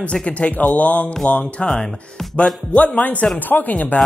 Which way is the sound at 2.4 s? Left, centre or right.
Left.